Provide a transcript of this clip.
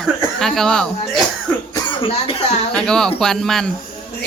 ຫາກະເວົ້າ หากะเว้าขวัญมัน